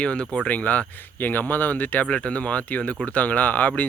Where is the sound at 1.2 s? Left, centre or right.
Left.